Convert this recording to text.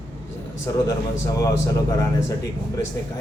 सर्व धर्म समभाव सलोखा राहण्यासाठी काँग्रेसने काय?